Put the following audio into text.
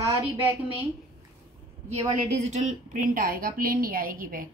सारी बैक में ये वाले डिजिटल प्रिंट आएगा, प्लेन नहीं आएगी बैक।